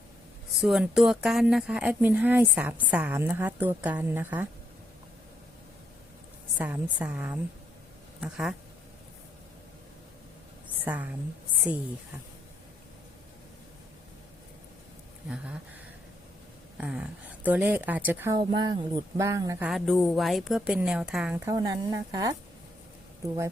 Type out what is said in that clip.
ส่วนตัวกันนะคะแอดมินให้33นะคะ ตัวกันนะคะ33นะคะ34ค่ะ นะคะ ตัวเลขอาจจะเข้าบ้างหลุดบ้างนะคะ ดูไว้เพื่อเป็นแนวทางเท่านั้นนะคะ ดูไว้